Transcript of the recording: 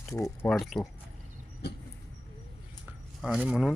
तो वाढतो. आणि म्हणून.